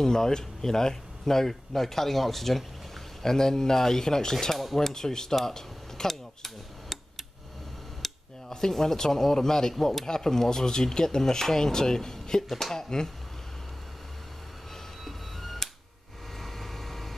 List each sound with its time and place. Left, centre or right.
0.0 s speech: centre
3.2 s speech: centre
4.7 s a sound: centre
8.0 s speech: centre
15.0 s music: centre
16.3 s vehicle: centre